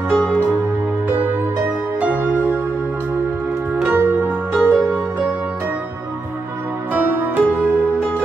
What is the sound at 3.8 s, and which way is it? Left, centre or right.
Music, right.